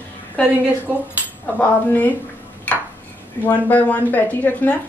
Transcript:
करेंगे इसको। अब आपने 1 बाय 1 पैटी रखना है।